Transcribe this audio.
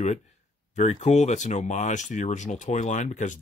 It. Very cool. That's an homage to the original toy line because